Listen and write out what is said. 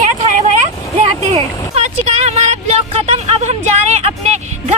हरे भरे रहते हैं। हो चुका है हमारा ब्लॉग खत्म, अब हम जा रहे हैं अपने घर।